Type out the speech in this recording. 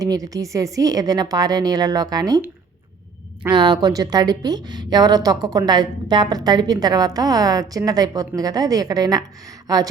మీరు తీసేసి ఏదైనా పారే నీళ్ళల్లో కానీ కొంచెం తడిపి ఎవరో తొక్కకుండా, పేపర్ తడిపిన తర్వాత చిన్నదైపోతుంది కదా, అది ఎక్కడైనా.